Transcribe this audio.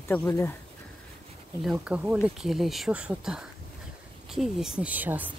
Это были или алкоголики, или еще что-то. Какие есть несчастные.